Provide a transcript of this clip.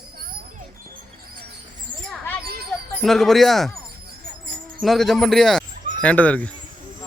இன்னொருக்க போறியா? இன்னொருக்க ஜம்ப் பண்ணுறியா? ஏன்டா இருக்கு.